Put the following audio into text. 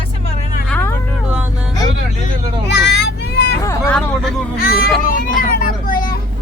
കൊണ്ടുവിടുവാന്ന്. ഒരു അളിയനല്ലടാ ഉള്ളൂ. എത്ര തവണ കൊണ്ടുവന്നു? ഒരു തവണ കൊണ്ടുവന്നാ പോരെ.